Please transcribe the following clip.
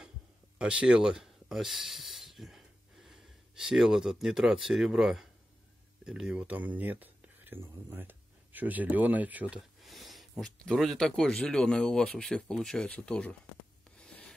Осел этот нитрат серебра. Или его там нет, хрен его знает. Что зеленое что-то. Может, вроде такое же зеленое у вас у всех получается тоже.